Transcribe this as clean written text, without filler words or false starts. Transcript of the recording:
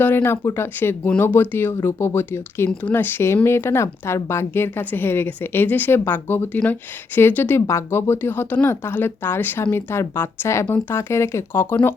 ধরেন আপুটা সে গুণবতীও রূপবতীও, কিন্তু না সে মেয়েটা না তার ভাগ্যের কাছে হেরে গেছে। এই যে সে ভাগ্যবতী নয়, সে যদি ভাগ্যবতী হতো না তাহলে তার স্বামী তার বাচ্চা এবং তাকে রেখে কখনো